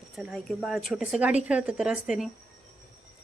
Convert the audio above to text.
चला, एक बाळ छोटंसं गाडी खेळतं तर रस्त्याने.